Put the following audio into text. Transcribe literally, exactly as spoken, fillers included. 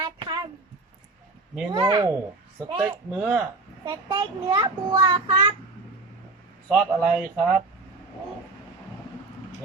ทำ เมนูสเต็กเนื้อ สเต็กเนื้อบัวครับ ซอสอะไรครับ